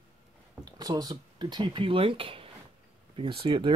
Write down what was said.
So it's the TP-Link, if you can see it there.